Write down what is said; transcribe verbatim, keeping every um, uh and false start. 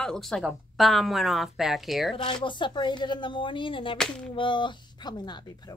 It looks like a bomb went off back here. But I will separate it in the morning and everything will probably not be put away.